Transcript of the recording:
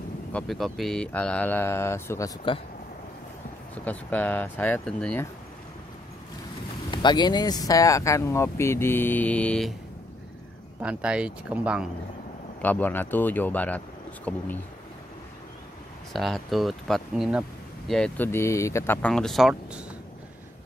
Kopi-kopi ala-ala suka-suka. Suka-suka saya tentunya. Pagi ini saya akan ngopi di Pantai Cikembang, Pelabuhan Ratu, Jawa Barat, Sukabumi. Salah satu tempat nginep yaitu di Ketapang Resort.